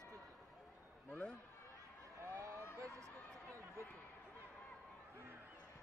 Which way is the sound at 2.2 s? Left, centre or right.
Right.